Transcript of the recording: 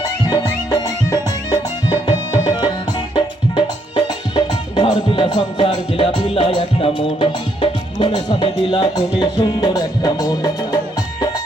ঘর দিলা, সংসার দিলা, দিলা একটা মন, মনের সাথে দিলা তুমি সুন্দর একটা মন।